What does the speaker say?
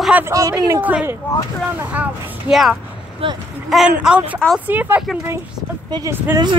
Have Aiden included. Walk around the house. Yeah. And I'll see if I can bring fidget spinners.